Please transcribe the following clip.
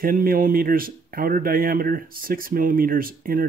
10 millimeters outer diameter, 6 millimeters inner